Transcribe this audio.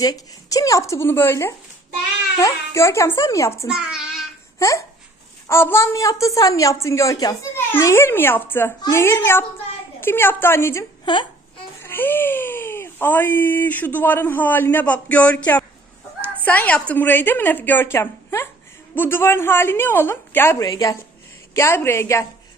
Kim yaptı bunu böyle? Ben. He? Görkem sen mi yaptın? He? Ablan mı yaptı, sen mi yaptın Görkem? Nehir mi yaptı? Nehir mi yaptı? Kim yaptı anneciğim? He? Hii. Ay şu duvarın haline bak Görkem. Sen yaptın burayı değil mi Görkem? He? Bu duvarın hali ne oğlum? Gel buraya gel. Gel buraya gel.